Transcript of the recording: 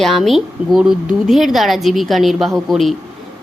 আমি গরুর দুধের দ্বারা জীবিকা নির্বাহ করি।